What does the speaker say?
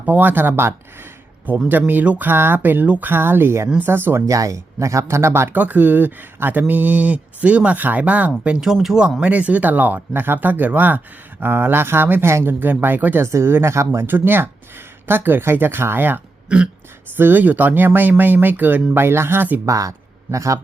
เพราะว่าธนบัตร ผมจะมีลูกค้าเป็นลูกค้าเหรียญซะส่วนใหญ่นะครับ ธนบัตรก็คืออาจจะมีซื้อมาขายบ้างเป็นช่วงๆ ไม่ได้ซื้อตลอดนะครับ ถ้าเกิดว่า ราคาไม่แพงจนเกินไปก็จะซื้อนะครับ เหมือนชุดเนี้ย ถ้าเกิดใครจะขายอ่ะ ซื้ออยู่ตอนเนี้ยไม่เกินใบละ 50 บาทนะครับ